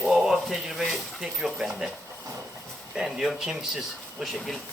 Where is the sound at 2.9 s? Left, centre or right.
Centre.